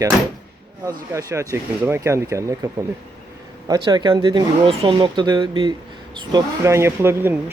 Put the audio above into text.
Azıcık aşağı çektiğim zaman kendi kendine kapanıyor. Açarken dediğim gibi o son noktada bir stop falan yapılabilir mi?